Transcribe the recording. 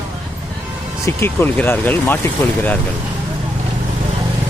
சிக்கிக்கொள்கிறார்கள், மாட்டிக்கொள்கிறார்கள்.